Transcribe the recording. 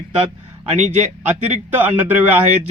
निघतात आणि जे अतिरिक्त अन्नद्रव्य आहेत.